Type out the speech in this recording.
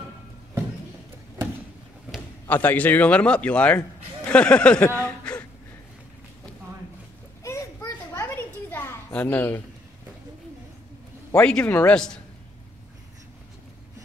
I thought you said you were going to let him up, you liar. No. It's his birthday. Why would he do that? I know. Why are you giving him a rest?